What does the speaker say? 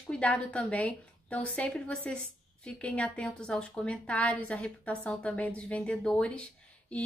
Cuidado também. Então, sempre vocês fiquem atentos aos comentários, à reputação também dos vendedores.